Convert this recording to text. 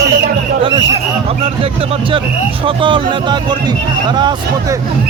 আপনারা দেখতে পাচ্ছেন সকল নেতা কর্মী রাজপথে।